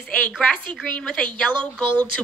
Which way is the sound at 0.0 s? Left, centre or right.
Centre.